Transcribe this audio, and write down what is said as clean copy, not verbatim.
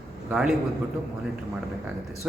ಗಾಳಿ ಊದ್ಬಿಟ್ಟು ಮಾನಿಟ್ರ್ ಮಾಡಬೇಕಾಗುತ್ತೆ. ಸೊ.